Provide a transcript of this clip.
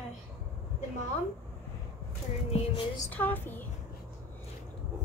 The mom, her name is Toffee.